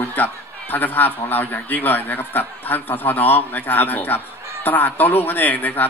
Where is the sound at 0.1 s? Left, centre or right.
Left.